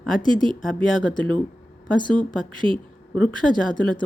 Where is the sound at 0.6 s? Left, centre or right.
Centre.